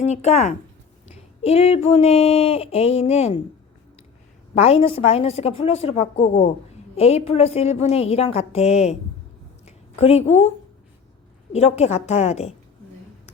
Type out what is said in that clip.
그러니까 1분의 a는 마이너스 마이너스가 플러스로 바꾸고 a 플러스 1분의 2랑 같아. 그리고 이렇게 같아야 돼. 네.